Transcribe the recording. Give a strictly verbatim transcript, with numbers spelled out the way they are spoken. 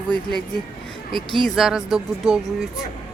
Вигляді, який зараз добудовують.